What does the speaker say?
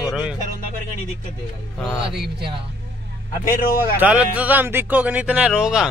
फिर घनी दिक्कत देगा। हाँ। बेचारा। अब फिर रोवेगा। चलो तो हम दिखोगे नहीं इतना रोगा।